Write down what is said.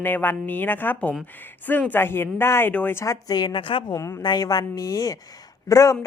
ในวันนี้นะครับผมซึ่งจะเห็นได้โดยชัดเจนนะครับผมในวันนี้ เริ่ม